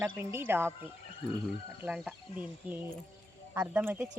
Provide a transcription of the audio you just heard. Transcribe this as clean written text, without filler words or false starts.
పిండి ఇది ఆకు అట్లా అంట. దీనికి అర్థమైతే.